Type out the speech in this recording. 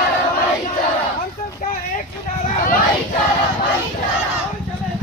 हम सबका एक ही नारा।